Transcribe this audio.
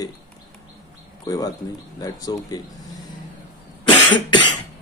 कोई बात नहीं, that's okay.